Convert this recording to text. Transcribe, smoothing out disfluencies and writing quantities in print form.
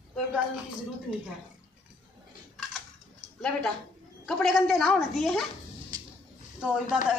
तो डालने की जरूरत नहीं है। ले बेटा, कपड़े गंदे ना होने दिए हैं। तो दादा।